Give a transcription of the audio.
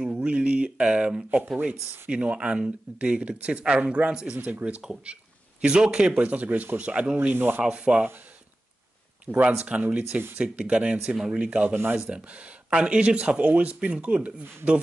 Really operate, and they dictate. Aaron Grant isn't a great coach. He's okay, but he's not a great coach. So I don't really know how far Grant can really take the Ghanaian team and really galvanize them. And Egypt have always been good.